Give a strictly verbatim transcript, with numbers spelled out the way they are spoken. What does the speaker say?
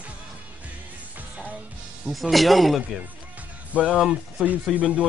Sorry. You're so young looking. But um, so you so you've been doing.